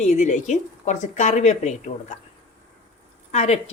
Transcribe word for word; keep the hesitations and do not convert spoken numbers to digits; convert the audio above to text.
ഇതിലേക്ക് കുറച്ച് കറിവേപ്പില ഇട്ട് കൊടുക്കാം. അര.